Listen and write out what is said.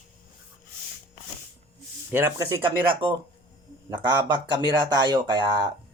Hirap kasi kamera ko. Naka-back camera tayo kaya.